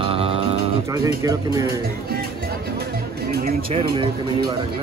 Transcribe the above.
Entonces quiero que me... Y un chero me dijo que me iba a arreglar.